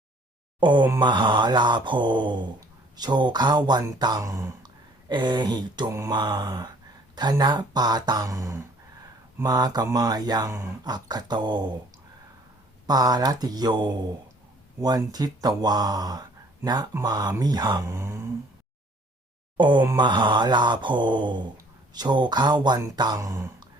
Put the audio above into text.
Om mahālābho bhogavantaṃ ehi จงมา Dhanapātaṃ māgamāyaṃ aggato pālatiyo vanditvā namāmihaṃ. Om mahālābho bhogavantaṃ.